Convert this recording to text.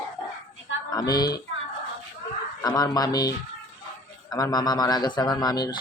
আমি আমার মামি, আমার মামা মারা গেছে, আমার মামির।